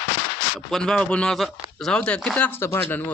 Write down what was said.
पण भावा पण आता जाऊ द्या, किती असतं भांडण.